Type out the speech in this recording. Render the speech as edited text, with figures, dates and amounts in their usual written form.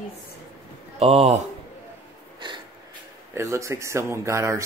Oh, it looks like someone got our